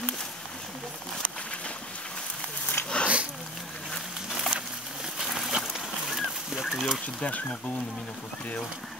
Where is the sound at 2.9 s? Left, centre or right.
Left.